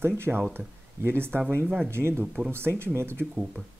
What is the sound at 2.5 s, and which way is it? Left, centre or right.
Speech, right.